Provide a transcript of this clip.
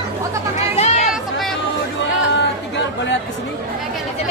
Satu, dua, tiga, boleh lihat ke sini.